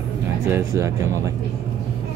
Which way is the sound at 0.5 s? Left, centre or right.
Centre.